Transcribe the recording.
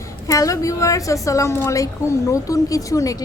Hello viewers, আসসালামু আলাইকুম। নতুন কিছু।